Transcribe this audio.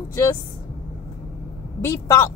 Just be thoughtful.